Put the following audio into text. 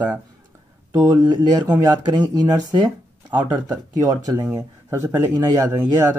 है। तो लेयर को हम याद करेंगे, इनर से आउटर तक की ओर चलेंगे। सबसे पहले इनर याद रखेंगे, ये याद।